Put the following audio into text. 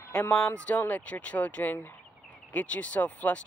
And moms, don't let your children get you so flustered.